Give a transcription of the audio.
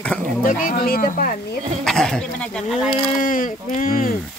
Lagi, mita pa, nit.